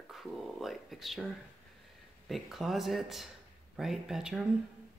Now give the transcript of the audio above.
Cool light fixture. Big closet, bright bedroom.